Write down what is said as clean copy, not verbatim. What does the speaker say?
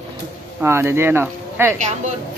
Ah, jadi no. Kayak Ambon.